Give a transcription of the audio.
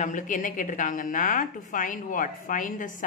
நம்மளுக்கு என்ன கேட்டிருக்காங்கன்னா, to find what? Find the